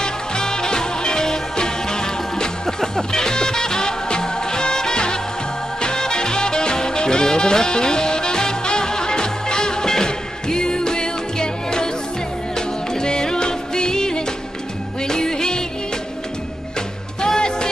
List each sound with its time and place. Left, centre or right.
0.0 s music: left
17.2 s music: left